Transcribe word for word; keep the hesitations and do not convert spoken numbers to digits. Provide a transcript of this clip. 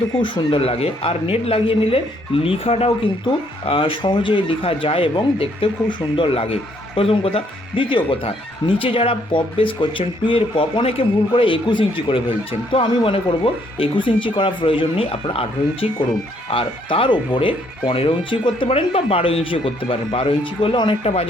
খুব সুন্দর লাগে। আর নেট লাগিয়ে নিলে লেখাটাও কিন্তু সহজে লেখা যায় এবং দেখতেও খুব সুন্দর লাগে, প্রথম কথা। দ্বিতীয় কথা, নিচে যারা পপ বেস করছেন, টু এর পপ, অনেকে ভুল করে একুশ ইঞ্চি করে ফেলছেন। তো আমি মনে করব একুশ ইঞ্চি করার প্রয়োজন নেই, আপনারা আঠেরো ইঞ্চি করুন। আর তার উপরে পনেরো ইঞ্চি করতে পারেন বা বারো ইঞ্চিও করতে পারেন। বারো ইঞ্চি করলে অনেকটা বাজে।